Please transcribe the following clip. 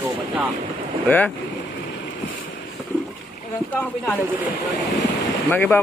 Ya? Mari bang.